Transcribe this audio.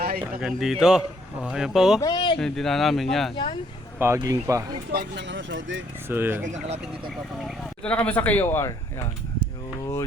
Hanggang dito. Oh, ayan pa oh. Hindi na namin yan. Paging pa. Pag ng ano, Saudi. So yan. Ganyan kalapit dito ang papangit. Ito na kami sa KOR. Ayan. Yun.